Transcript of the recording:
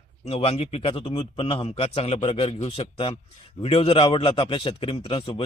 वांगी पिकाचं तुम्ही उत्पन्न हमखास चांगल्या प्रकारे घेऊ शकता. व्हिडिओ जर आवडला तर आपल्या शेतकरी मित्रांसोबत.